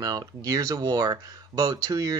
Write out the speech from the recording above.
Out, Gears of War. About 2 years.